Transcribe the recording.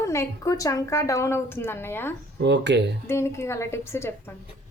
Neck చంక down అవుతుంది అన్నయ్య. ఓకే. దీనికి గల టిప్స్ చెప్పండి.